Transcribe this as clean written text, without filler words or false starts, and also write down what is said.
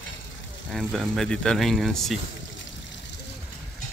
And the Mediterranean Sea.